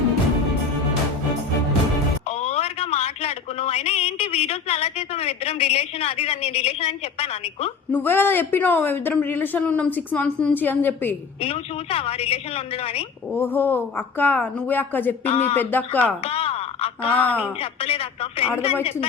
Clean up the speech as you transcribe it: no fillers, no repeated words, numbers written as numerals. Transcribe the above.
Over గా మాట్లాడుకు నువ్వు. అయినా ఏంటి వీడియోస్ లో అలా చేసావు? మేము ఇద్దరం రిలేషన్ అది ఇది అని, నేను రిలేషన్ అని చెప్పానా నీకు? నువ్వే కదా చెప్పినావు మేమిద్దరం రిలేషన్ ఉన్నాం 6 మంత్స్ నుంచి అని చెప్పి. నువ్వు చూసావా రిలేషన్ లో ఉండడం అని? ఓహో అక్క, నువ్వే అక్క చెప్పింది, పెద్ద అక్క. అక్క అక్క, నేను చెప్పలేదు అక్క, ఫ్రెండ్స్ అని. అర్థమవుతుంది.